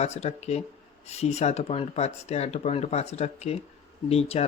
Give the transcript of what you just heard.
5%, C 7.5 ते 8.5%, D 4.